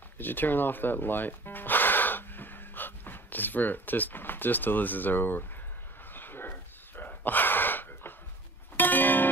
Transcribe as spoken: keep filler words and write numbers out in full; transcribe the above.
Could you turn off that light? Just for, just, just till this is over. Sure.